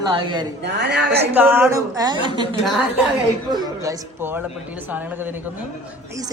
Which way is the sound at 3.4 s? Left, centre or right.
Centre.